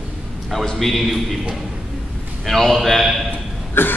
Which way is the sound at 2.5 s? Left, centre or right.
Centre.